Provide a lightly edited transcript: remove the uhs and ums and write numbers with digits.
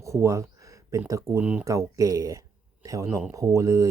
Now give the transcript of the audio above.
ครัวเป็นตระกูลเก่าแก่แถวหนองโพเลย